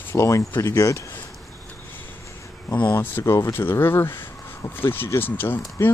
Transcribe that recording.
Flowing pretty good. Mama wants to go over to the river. Hopefully she doesn't jump in.